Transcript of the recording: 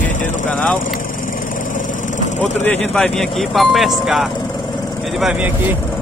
Gente aí no canal. Outro dia a gente vai vir aqui para pescar. A gente vai vir aqui.